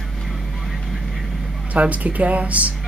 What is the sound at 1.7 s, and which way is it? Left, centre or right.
Speech, right.